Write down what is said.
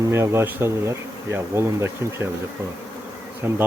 İnmeye başladılar. Ya kolunda kim şey yapacak falan. Sen